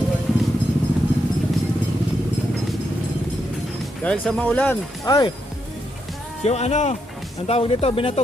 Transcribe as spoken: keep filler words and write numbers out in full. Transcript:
Dahil sa maulan. Ay! Yung ano, ang tawag dito, binato.